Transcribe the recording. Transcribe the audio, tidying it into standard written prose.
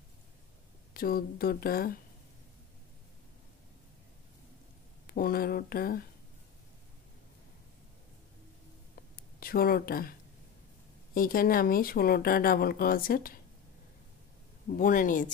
14টা, 15টা, 16টা। এইখানে আমি 16টা double crochet বুনে নিয়েছি।